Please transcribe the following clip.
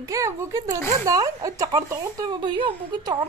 के अब्बू के दो दो दांत और चार दांत है भैया, अब्बू के चार।